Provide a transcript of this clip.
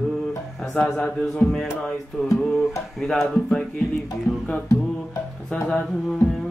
Graças a Deus o menor estourou. Vida do funk ele virou cantor. Graças a Deus o menor.